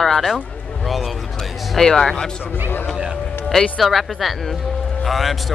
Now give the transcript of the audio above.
Colorado? We're all over the place. Oh, you are? I'm still in Colorado. Yeah. Are you still representing? I'm still.